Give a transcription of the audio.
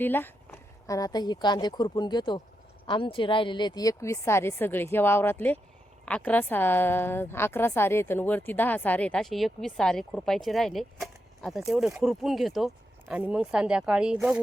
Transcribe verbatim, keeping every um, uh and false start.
दिला आणि आता हे कांदे खुरपून घेतो. आमचे राहिलेले आहेत एकवीस सारे सगळे. ह्या वावरातले अकरा सा अकरा सारे आहेत आणि वरती दहा सारे आहेत. असे एकवीस सारे खुरपायचे राहिले. आता तेवढे खुरपून घेतो आणि मग संध्याकाळी बघू.